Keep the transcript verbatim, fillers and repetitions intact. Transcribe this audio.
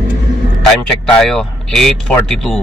Time check tayo, eight forty-two.